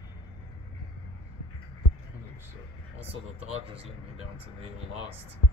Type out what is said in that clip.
Also, the Dodgers let me down today and lost.